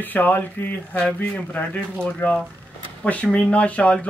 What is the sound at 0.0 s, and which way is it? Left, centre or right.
Speech, left.